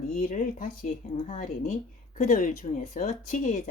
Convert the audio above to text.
일을 다시 행하리니 그들 중에서 지혜자.